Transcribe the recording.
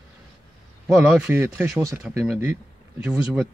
Voilà, il fait très chaud cet après-midi. Je vous souhaite.